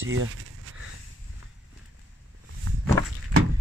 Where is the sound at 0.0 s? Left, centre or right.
Right.